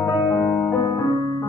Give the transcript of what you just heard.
(no speech)